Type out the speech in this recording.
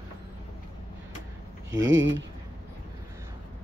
Hey.